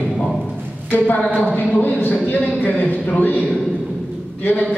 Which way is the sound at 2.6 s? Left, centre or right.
Left.